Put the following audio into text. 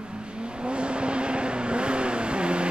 (no speech)